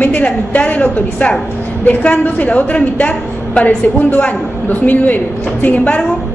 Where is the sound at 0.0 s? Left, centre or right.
Left.